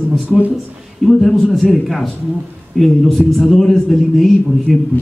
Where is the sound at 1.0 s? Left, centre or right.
Centre.